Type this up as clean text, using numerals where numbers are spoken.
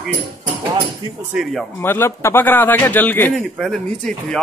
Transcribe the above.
की आग थी उस एरिया में। मतलब टपक रहा था क्या जल के? नहीं, पहले नीचे ही थी।